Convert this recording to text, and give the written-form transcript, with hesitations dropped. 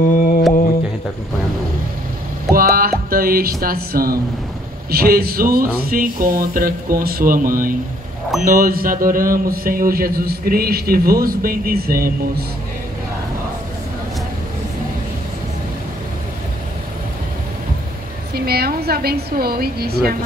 Muita gente acompanhando hoje. Quarta estação. Jesus se encontra com sua mãe. Nós adoramos, Senhor Jesus Cristo, e vos bendizemos. Simeão os abençoou e disse a